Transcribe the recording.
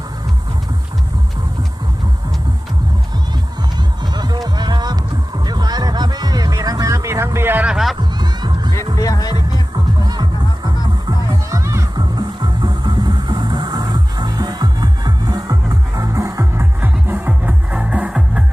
สู้ๆครับเลี้ยวซ้ายเลยครับพี่ มีทั้งน้ำมีทั้งเบียร์นะครับ เป็นเบียร์ไฮเนเก้นนะครับสามารถกินได้นะครับ